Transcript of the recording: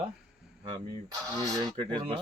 हा, मी व्यंकटेश.